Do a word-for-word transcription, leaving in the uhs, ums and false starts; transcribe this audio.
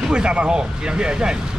你买十万吼，一人起来啥？